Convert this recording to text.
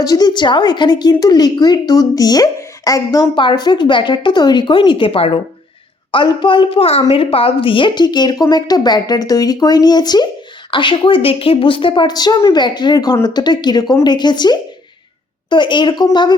যদি চাও এখানে কিন্তু লিকুইড দুধ দিয়ে একদম পারফেক্ট ব্যাটারটা তৈরি করে নিতে পারো। অল্প অল্প আমের পাল্প দিয়ে ঠিক এরকম একটা ব্যাটার তৈরি করে নিয়েছি। আশা করি দেখে বুঝতে পারছো আমি ব্যাটারের ঘনত্বটা কীরকম রেখেছি। তো এরকমভাবে।